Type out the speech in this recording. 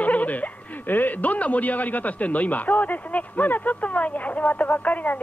の方で。どんな盛り上がり方してんの今？そうですね。まだちょっと前に始まったばっかりなん。